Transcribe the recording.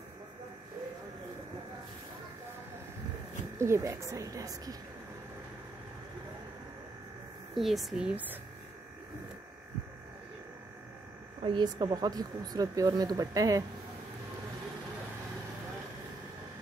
ये back side है इसकी, ये स्लीव्स, और ये इसका बहुत ही खूबसूरत प्योर में दुपट्टा है।